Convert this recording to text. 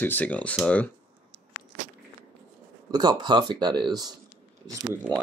Signal, so look how perfect that is. Just move one.